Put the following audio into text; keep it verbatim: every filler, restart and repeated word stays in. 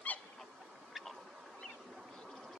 (no speech)